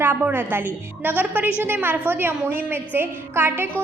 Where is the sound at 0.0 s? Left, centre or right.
Right.